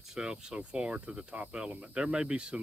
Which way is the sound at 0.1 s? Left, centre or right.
Centre.